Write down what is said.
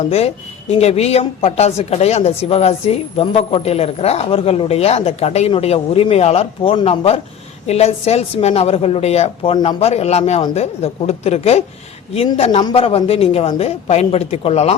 வந்து இங்கே விஎம் பட்டாசு கடை அந்த சிவகாசி வெம்பக்கோட்டையில் இருக்கிற அவர்களுடைய அந்த கடையினுடைய உரிமையாளர் ஃபோன் நம்பர் இல்லை சேல்ஸ்மேன் அவர்களுடைய ஃபோன் நம்பர் எல்லாமே வந்து இதை கொடுத்துருக்கு. இந்த நம்பரை வந்து நீங்கள் வந்து பயன்படுத்தி கொள்ளலாம்.